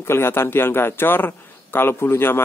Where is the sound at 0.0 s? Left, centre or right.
Left.